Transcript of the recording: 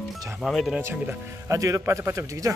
자, 마음에 드는 차입니다. 안쪽에도 반짝반짝 움직이죠?